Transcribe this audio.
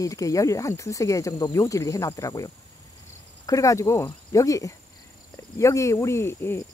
이렇게 열 한 두세 개 정도 묘지를 해놨더라고요. 그래가지고 여기 우리.